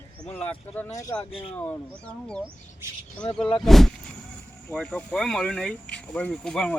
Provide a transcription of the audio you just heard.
તમને લાગતો તો નહીં કે આગળ આવવાનું. તમે પેલા કોઈ તો કોઈ મળ્યું નહીં. હવે વિકુભાઈ.